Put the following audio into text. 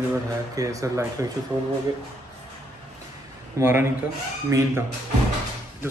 है कि sir light का इशू सॉल्व हो गया, हमारा नहीं था, मेन था। जो।